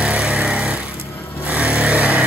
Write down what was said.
(no speech)